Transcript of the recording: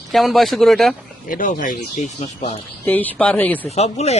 কেমন বয়সের গরু এটা? এটাও ভাই 23 মাস পার। 23 পার হয়ে গেছে। সবগুলো।